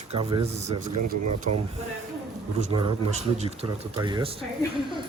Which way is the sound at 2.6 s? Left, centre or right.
Centre.